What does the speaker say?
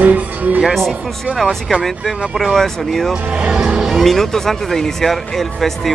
Y así funciona básicamente una prueba de sonido minutos antes de iniciar el festival.